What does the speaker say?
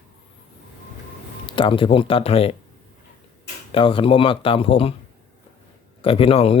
ตามที่ผมตัดให้ แต่ว่าคันบ่มักตามผม ก็พี่น้อง